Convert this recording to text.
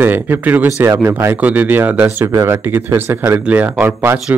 50 rupees से अपने भाई को दे दिया, 10 रुपया का टिकट फिर से खरीद लिया और 5